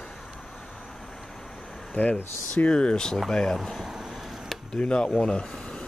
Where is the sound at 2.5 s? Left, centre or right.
Left.